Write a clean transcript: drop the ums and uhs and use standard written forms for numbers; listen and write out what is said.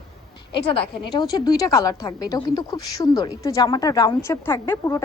এটা দেখেন, এটা হচ্ছে দুইটা কালার থাকবে, এটাও কিন্তু খুব সুন্দর। একটু জামাটা রাউন্ড শেপ থাকবে পুরোটা।